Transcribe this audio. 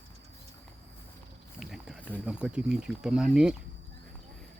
บรรยากาศโดยรวมก็จะมีอยู่ประมาณนี้